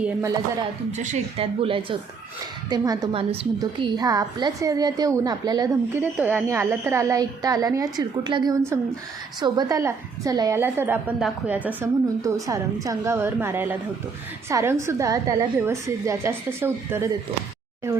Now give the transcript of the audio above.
मला जरा तुमच्याशी एकट्यात बोलायचं होतं. तेव्हा तो माणूस म्हणतो की ह्या आपल्याच एरियात येऊन आपल्याला धमकी देतोय आणि आला तर आला, एकटा आला आणि या चिरकुटला घेऊन सोबत आला, चला याला तर आपण दाखवूयाच, असं म्हणून तो सारंगच्या अंगावर मारायला धावतो. सारंगसुद्धा त्याला व्यवस्थित ज्याच्याच तसं उत्तर देतो.